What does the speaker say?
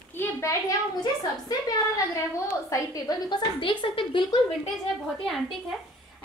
ये बेड है और मुझे सबसे प्यारा लग रहा है वो side table, because आप देख सकते हैं बिल्कुल विंटेज है, बहुत ही एंटिक है।